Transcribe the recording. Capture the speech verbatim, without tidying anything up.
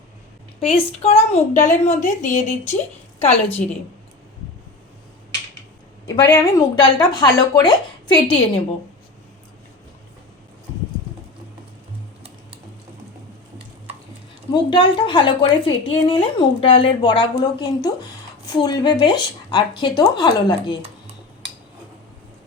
Paste করা মুগ ডালের মধ্যে দিয়ে দিচ্ছি কালো জিরে। এবারে আমি মুগ ডালটা ভালো করে ফেটিয়ে নেব। মুগ ডালটা ভালো করে ফেটিয়ে নিলে মুগ ডালের বড়াগুলো কিন্তু ফুলবে বেশ, আর খেতেও ভালো লাগে।